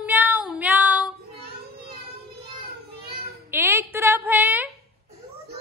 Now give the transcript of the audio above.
म्याऊं म्याऊं। एक तरफ है।